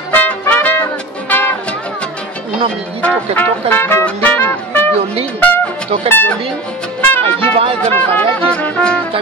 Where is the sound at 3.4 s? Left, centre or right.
Left.